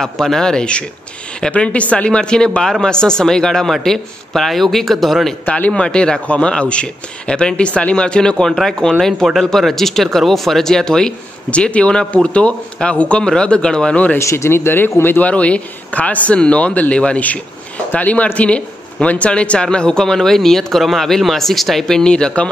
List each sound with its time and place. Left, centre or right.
0.0 s speech: centre
5.7 s speech: centre
11.5 s speech: left
14.2 s speech: left
15.2 s speech: left